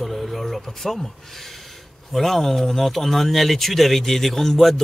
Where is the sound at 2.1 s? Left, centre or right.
Centre.